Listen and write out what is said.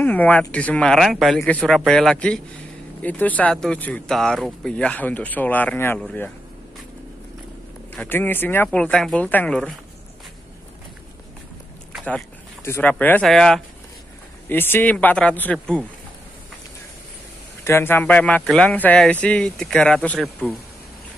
Muat di Semarang, balik ke Surabaya lagi, itu 1 juta rupiah untuk solarnya lur ya. Jadi ngisinya full tank, full tank lur. Saat di Surabaya saya isi 400.000 dan sampai Magelang saya isi 300.000.